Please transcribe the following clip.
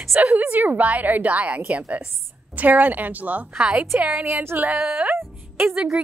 So who's your ride or die on campus? Tara and Angela. Hi, Tara and Angela. Is the Greek